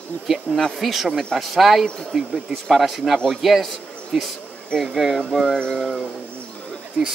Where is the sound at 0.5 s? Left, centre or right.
Centre.